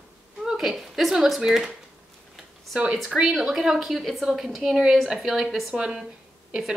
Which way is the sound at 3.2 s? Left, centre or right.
Centre.